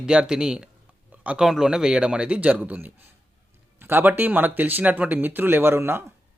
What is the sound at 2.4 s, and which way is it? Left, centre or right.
Speech, right.